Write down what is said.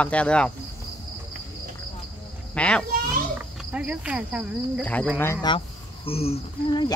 Làm treo được không? Mèo. Nó rứt ra sao nó đứt. Chạy đi má đâu? Nó.